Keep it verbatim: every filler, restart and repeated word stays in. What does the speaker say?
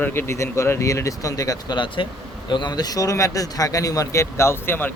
Design করা, real stone দিয়ে কাজ করা আছে। এবং আমাদের showroom address Dhaka new market, Gausia market.